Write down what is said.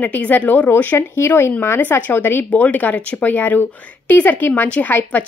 టీజర్లో రోషన్, హీరోయిన్ మానస చౌదరి బోల్డ్ గా రెచ్చిపోయారు. టీజర్ కి మంచి హైప్.